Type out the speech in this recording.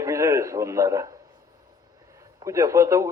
Biliriz bunlara. Bu defa da.